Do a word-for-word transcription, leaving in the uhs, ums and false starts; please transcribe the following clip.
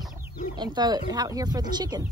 and throw it out here for the chickens.